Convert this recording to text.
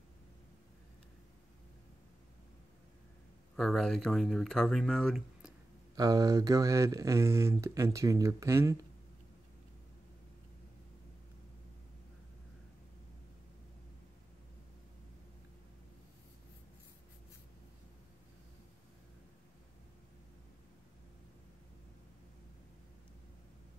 Or rather going into recovery mode. Go ahead and enter in your PIN.